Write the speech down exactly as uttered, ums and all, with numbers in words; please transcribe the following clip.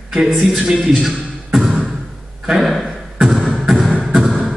Que é simplesmente isto. Ok?